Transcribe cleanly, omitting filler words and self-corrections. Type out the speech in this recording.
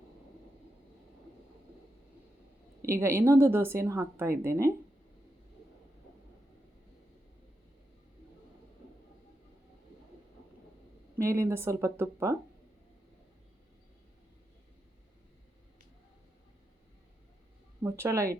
ಈಗ ಇನ್ನೊಂದು ದೋಸೆಯನ್ನು ಹಾಕ್ತಾ ಇದ್ದೇನೆ. ಮೇಲಿಂದ ಸ್ವಲ್ಪ ತುಪ್ಪ, ಮುಚ್ಚಳ.